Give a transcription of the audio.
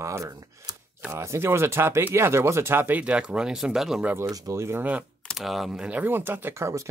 Modern. I think there was a top 8. Yeah, there was a top 8 deck running some Bedlam Revelers, believe it or not. And everyone thought that card was